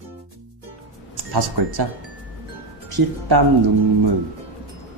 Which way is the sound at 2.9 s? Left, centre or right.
Right.